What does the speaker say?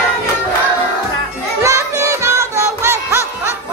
Laughing all the way. Ha, ha.